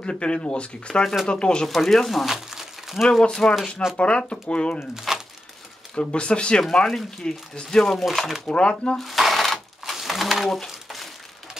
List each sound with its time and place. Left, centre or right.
0.0 s speech: centre
1.7 s speech: centre
3.2 s speech: centre
3.9 s speech: left
4.9 s crumpling: centre
5.9 s speech: left
7.9 s speech: centre
8.5 s speech: left
8.9 s a sound: centre
10.7 s crumpling: centre